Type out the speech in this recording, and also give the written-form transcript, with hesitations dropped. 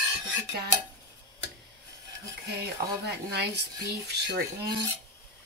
Look at that. Okay, all that nice beef shortening.